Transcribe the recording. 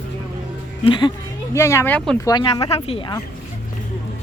เมียยามไปทางผุนผัวยามมาทางพี่เอา